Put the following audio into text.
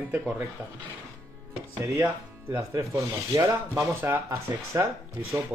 Correcta. Sería las tres formas. Y ahora vamos a asexar hisopo.